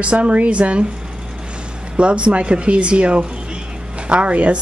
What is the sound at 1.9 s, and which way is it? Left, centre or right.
A woman's voice, right.